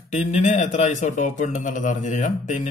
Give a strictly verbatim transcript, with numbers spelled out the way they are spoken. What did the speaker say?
ടിന്നിന് എത്ര ഐസോടോപ്പ് ഉണ്ടെന്നുള്ളത് അറിഞ്ഞിരിക്കണം. ടിന്നിന്.